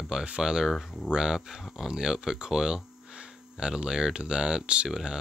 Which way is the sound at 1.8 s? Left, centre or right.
Centre.